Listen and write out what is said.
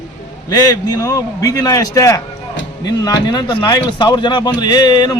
ಲೇ, ನೀನು ಬೀದಿ ನಾಯಿ ಅಷ್ಟೇ. ನಿನ್ನಂಥ ನಾಯಿಗಳು 1000 ಜನ ಬಂದ್ರು ಏನು.